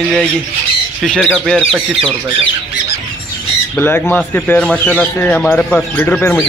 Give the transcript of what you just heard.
मिल जाएगी। फिशर का पेयर 2500 रुपये का। ब्लैक मास्क के पेयर माशाल्लाह से हमारे पास ब्रीडर पेयर।